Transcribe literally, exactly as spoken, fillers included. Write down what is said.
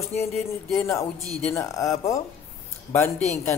Dia dia nak uji, dia nak apa? Bandingkan.